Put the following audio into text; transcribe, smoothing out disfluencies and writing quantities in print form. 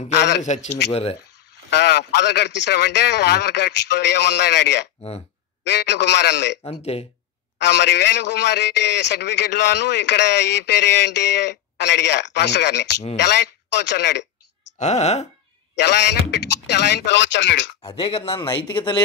ఇంకేంటి సచ్చింది గొర్రె. ఆధార్ కార్డు తీసుకురామంటే ఆధార్ కార్డు ఏముందని అడిగా. వేణుకుమార్ అంది. అంతే. మరి వేణుకుమారి సర్టిఫికెట్ లోను ఇక్కడ ఈ పేరు ఏంటి అని అడిగా పాస్టర్ గారిని. ఎలా అయినా పెట్టుకోవచ్చు అన్నాడు. ఎలా అయినా పెట్టుకోవచ్చు, ఎలా అయినా పిలవచ్చు అన్నాడు. అదే కదా, నైతికత.